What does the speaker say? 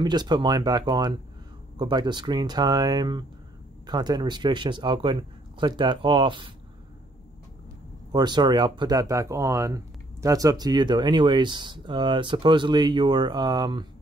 Let me just put mine back on. Go back to screen time, content and restrictions. I'll go ahead and click that off. Or sorry, I'll put that back on. That's up to you though. Anyways, supposedly your